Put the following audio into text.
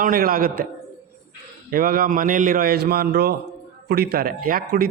ಬದಲಾವಣೆಗಳಾಗುತ್ತೆ. ಇವಾಗ ಮನೆಯಲ್ಲಿರೋ ಯಜಮಾನರು ಕುಡಿತಾರೆ. ಯಾಕೆ ಕುಡಿ?